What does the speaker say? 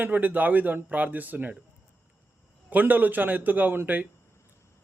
దావీదు ప్రార్థిస్తున్నాడు. కొండలు చాలా ఎత్తుగా ఉంటాయి.